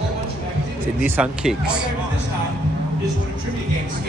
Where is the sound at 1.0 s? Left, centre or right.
Centre.